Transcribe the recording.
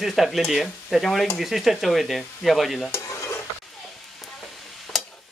टाकलेली आहे, त्याच्यामुळे एक विशिष्ट चव येते या भाजीला.